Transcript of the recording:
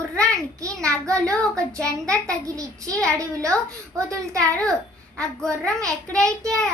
గుర్రానికి నగలు ఒక జెండా తగిలిచ్చి అడవిలో వదులుతారు. ఆ గుర్రం ఎక్కడైతే